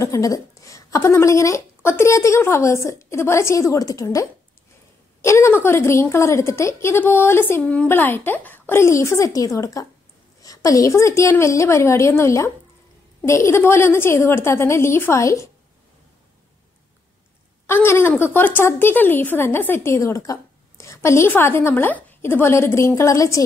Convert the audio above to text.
കൊടുക്കേണ്ടത്. അപ്പം നമ്മളിങ്ങനെ ഒത്തിരിയധികം ഫ്ലവേഴ്സ് ഇതുപോലെ ചെയ്ത് കൊടുത്തിട്ടുണ്ട്. ഇനി നമുക്കൊരു ഗ്രീൻ കളർ എടുത്തിട്ട് ഇതുപോലെ സിമ്പിളായിട്ട് ഒരു ലീഫ് സെറ്റ് ചെയ്ത് കൊടുക്കാം. അപ്പം ലീഫ് സെറ്റ് ചെയ്യാൻ വലിയ പരിപാടിയൊന്നുമില്ല. ഇതുപോലെ ഒന്ന് ചെയ്ത് കൊടുത്താൽ തന്നെ ലീഫായി. അങ്ങനെ നമുക്ക് കുറച്ചധികം ലീഫ് തന്നെ സെറ്റ് ചെയ്ത് കൊടുക്കാം. അപ്പം ലീഫ് ആദ്യം നമ്മൾ ഇതുപോലെ ഒരു ഗ്രീൻ കളറിൽ